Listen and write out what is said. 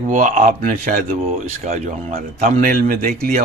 वो आपने शायद वो इसका जो हमारे थंबनेल में देख लिया।